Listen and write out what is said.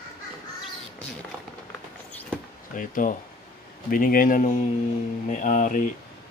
So ito, binigay na nung may-ari.